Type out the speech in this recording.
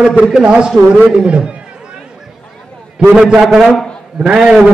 Last ஒரே நிமிடம். கீழச்சாக்குளம் விநாயகர்.